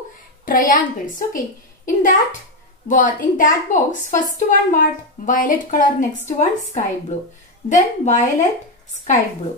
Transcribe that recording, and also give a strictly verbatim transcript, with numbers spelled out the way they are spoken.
Triangles. Okay. In that what in that box, first one what? Violet color, next one sky blue, then violet, sky blue.